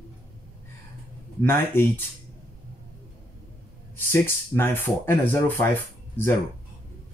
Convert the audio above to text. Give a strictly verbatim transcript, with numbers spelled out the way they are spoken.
nine eight six nine four ɛna zero five zero.